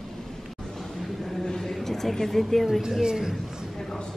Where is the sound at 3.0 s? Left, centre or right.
Centre.